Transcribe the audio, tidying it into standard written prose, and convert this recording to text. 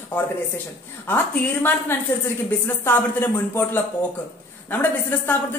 Organisation. ആ തീരുമാനത്തിനനുസരിച്ചിരിക്കും business സ്ഥാപനത്തിന്റെ മുൻപോട്ടുള്ള പോക്ക്. നമ്മുടെ ബിസിനസ് സ്ഥാപനത്തിന്.